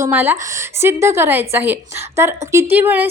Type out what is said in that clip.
तुम्हाला सिद्ध करायचं आहे. तर किती वेळेस?